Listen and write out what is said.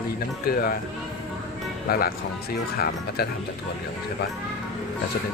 ลีน้ำเกลือ หลักๆของซีอิ๊วขาวมันก็จะทำจากถั่วเหลืองใช่ปะ แต่ส่วนหนึ่ง